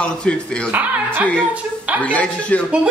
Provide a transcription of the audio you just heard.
Politics, the LGBT, relationship. Well,